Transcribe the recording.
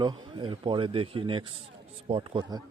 এরপরে দেখি next spot কোথায়।